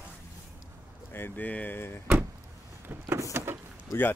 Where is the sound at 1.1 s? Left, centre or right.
Left.